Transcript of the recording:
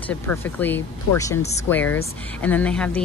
To perfectly portioned squares. And then they have the